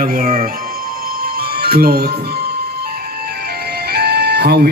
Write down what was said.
Our clothes, how we